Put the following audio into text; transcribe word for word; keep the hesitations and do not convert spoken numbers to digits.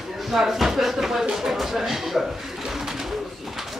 Зараз ми перед тобою.